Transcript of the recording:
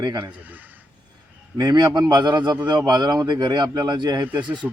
गरे खाण्यासाठी. नेहमी आपण बाजारात जातो तेव्हा बाजारामध्ये गरे आपल्याला जे आहे ते असे.